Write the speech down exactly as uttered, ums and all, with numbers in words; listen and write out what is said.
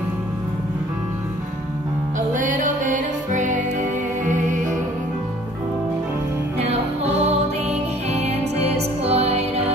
A little bit afraid. Now holding hands is quite a